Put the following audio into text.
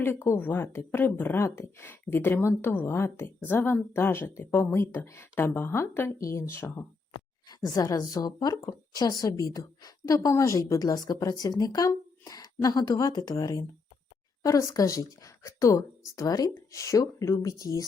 Полікувати, прибрати, відремонтувати, завантажити, помити та багато іншого. Зараз в зоопарку час обіду. Допоможіть, будь ласка, працівникам нагодувати тварин. Розкажіть, хто з тварин що любить їсти.